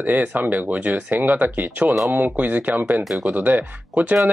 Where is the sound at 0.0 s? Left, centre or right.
Right.